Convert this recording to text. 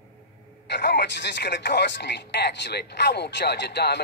How much is this gonna cost me? Actually, I won't charge a dime.